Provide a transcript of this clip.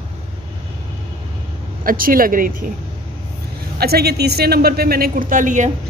अच्छी लग रही थी। अच्छा, ये तीसरे नंबर पे मैंने कुर्ता लिया।